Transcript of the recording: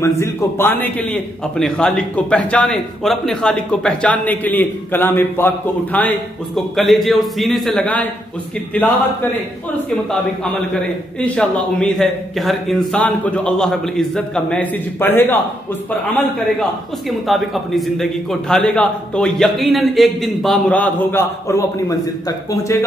मंजिल को पाने के लिए अपने खालिक को पहचानें और अपने खालिक को पहचानने के लिए कलाम पाक को उठाएं, उसको कलेजे और सीने से लगाएं, उसकी तिलावत करें और उसके मुताबिक अमल करें। इंशाअल्लाह उम्मीद है कि हर इंसान को जो अल्लाह रब्बुल इज़्ज़त का मैसेज पढ़ेगा, उस पर अमल करेगा, उसके मुताबिक अपनी ज़िंदगी को ढालेगा, तो वो यकीनन एक दिन बामुराद होगा और वो अपनी मंजिल तक पहुंचेगा।